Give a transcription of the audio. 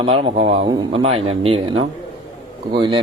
မတော့မခေါ်ပါဘူး၊ မမကြီးလည်းမေးတယ်နော်။ ကိုကိုကြီးလည်း။